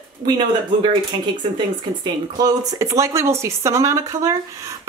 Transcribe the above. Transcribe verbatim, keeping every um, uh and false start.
We know that blueberry pancakes and things can stain clothes. It's likely we'll see some amount of color,